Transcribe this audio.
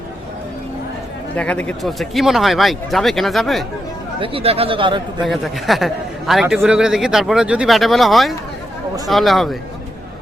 দেখা দেখি চলছে। কি মনে হয় ভাই, যাবে কেনা যাবে? দেখি, দেখা যাক আরো একটু। দেখা যাক, আর একটু ঘুরে ঘুরে দেখি, তারপরে যদি ব্যাটে বলা হয় তাহলে হবে।